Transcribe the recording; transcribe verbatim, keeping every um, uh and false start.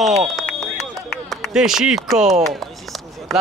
De Cicco.